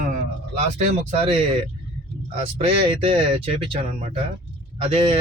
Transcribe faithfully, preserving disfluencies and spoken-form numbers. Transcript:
Last time ఒకసారి spray అయితే చేపించాను అనమాట. అదే.